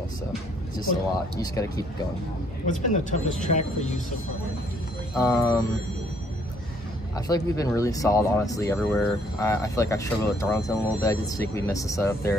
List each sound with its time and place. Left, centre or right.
1.4 s speech: centre
2.6 s speech: left
5.1 s speech: centre
7.2 s speech: centre